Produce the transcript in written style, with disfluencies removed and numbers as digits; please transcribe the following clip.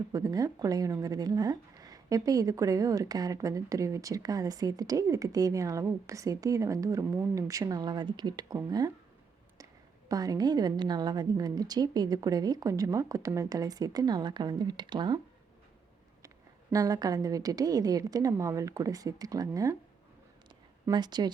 போதுங்க, குழையணுங்கிறது இல்லை. இப்போ இது கூடவே ஒரு கேரட் வந்து துருவி வச்சுருக்கேன், அதை சேர்த்துட்டு இதுக்கு தேவையான அளவு உப்பு சேர்த்து இதை வந்து ஒரு 3 நிமிஷம் நல்லா வதக்கி விட்டுக்கோங்க. பாருங்கள், இது வந்து நல்லா வதங்கி வந்துச்சு. இப்போ இது கூடவே கொஞ்சமாக கொத்தமல்லி தழை சேர்த்து நல்லா கலந்து விட்டுக்கலாம். நல்லா கலந்து விட்டுட்டு இதை எடுத்து நம்ம அவல் கூட சேர்த்துக்கலாங்க. மசிச்சு.